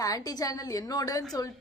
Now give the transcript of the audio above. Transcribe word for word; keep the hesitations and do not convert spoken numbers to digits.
Anti channel என்னோடன்னு சொல்லிட்டு.